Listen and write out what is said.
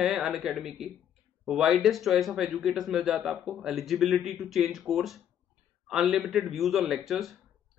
हैं अनअकैडमी की। Widest choice of educators मिल जाता आपको, eligibility to change course, unlimited views on lectures।